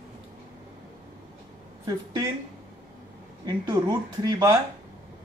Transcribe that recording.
15 into root 3 by.